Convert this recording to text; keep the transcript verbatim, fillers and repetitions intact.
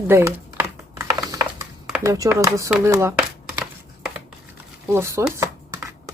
Ідея. Я вчора засолила лосось.